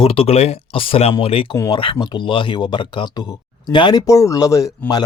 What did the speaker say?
സുഹൃത്തുക്കളെ, അസ്സലാമു അലൈക്കും വറഹ്മത്തുള്ളാഹി വബർക്കാത്തുഹു. ഞാനിപ്പോഴുള്ളത്